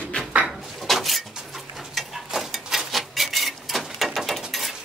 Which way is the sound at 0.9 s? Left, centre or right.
Centre.